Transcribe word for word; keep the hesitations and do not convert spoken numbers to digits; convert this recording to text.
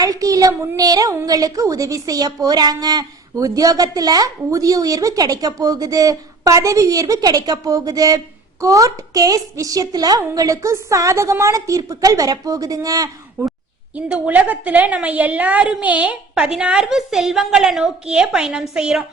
வாழ்க்கையில முன்னேற உங்களுக்கு உதவி செய்ய போறாங்க. உத்தியோகத்துல ஊதிய உயர்வு கிடைக்க போகுது, பதவி உயர்வு கிடைக்க போகுது. கோர்ட் கேஸ் விஷயத்துல உங்களுக்கு சாதகமான தீர்ப்புகள் வரப்போகுதுங்க. இந்த உலகத்துல நம்ம எல்லாருமே பதினாறு செல்வங்களை நோக்கியே பயணம் செய்யறோம்.